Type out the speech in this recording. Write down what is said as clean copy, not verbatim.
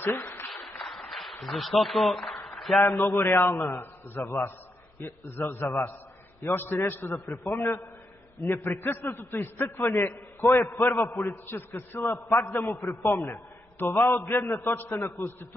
Защото тя е много реална за вас. И още нещо да припомня. Непрекъснатото изтъкване кой е първа политическа сила, пак да му припомня. Това от гледна точка на Конституцията.